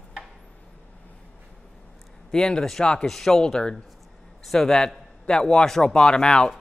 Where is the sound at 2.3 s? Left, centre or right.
Centre.